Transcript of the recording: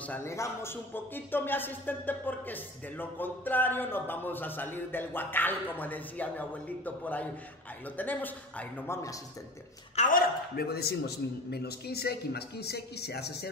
Alejamos un poquito, mi asistente, porque de lo contrario nos vamos a salir del huacal, como decía mi abuelito por ahí. Ahí lo tenemos, ahí nomás, mi asistente. Ahora, luego decimos menos 15x más 15x se hace 0.